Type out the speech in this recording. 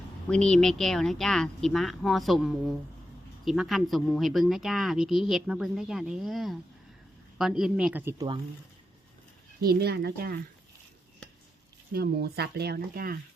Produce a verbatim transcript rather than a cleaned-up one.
มื้อนี้แม่แก้วนะจ้าสิมาห่อส้มหมู สิมาคั่นส้มหมูให้เบิ่งนะจ้าวิธีเฮ็ดมาเบิ่งนะจ้าเด้อ ก่อนอื่นแม่ก็สิตวง นี่เนื้อเนาะจ้า เนื้อหมูสับแล้วนะจ้า